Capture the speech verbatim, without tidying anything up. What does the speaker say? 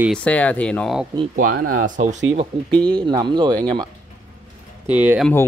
Thì xe thì nó cũng quá là xấu xí và cũ kỹ lắm rồi anh em ạ. Thì em Hùng.